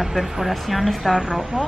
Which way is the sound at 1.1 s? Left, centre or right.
Centre.